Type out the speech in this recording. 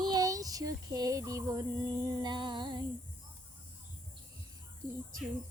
এই সুখেরই বন্যায়। কিছু।